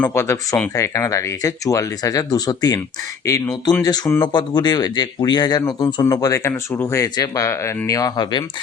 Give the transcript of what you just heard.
পদের সংখ্যা এখানে দাঁড়িয়েছে 44,203। এই নতুন যে শূন্যপদগুলি, যে 20,000 নতুন শূন্যপদ এখানে শুরু হয়েছে বা নেওয়া হবে,